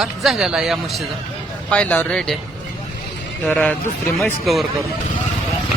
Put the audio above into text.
झालेला आहे या म्हशीचा, पहिला रेड आहे. तर दुसरी म्हैस कवर करू.